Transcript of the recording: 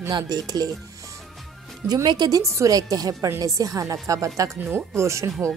न देख ले। जुम्मे के दिन सूरह कहफ पढ़ने से खाना काबा तक नूर रोशन हो।